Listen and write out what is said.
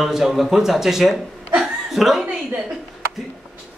चाहूंगा। कौन सा अच्छा शेर सुना? नहीं इधर।